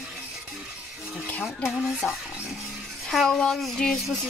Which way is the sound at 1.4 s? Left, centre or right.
Centre.